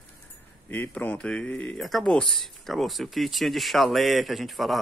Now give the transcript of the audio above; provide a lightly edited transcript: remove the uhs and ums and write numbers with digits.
E pronto, e acabou-se, acabou-se. O que tinha de chalé, que a gente falava.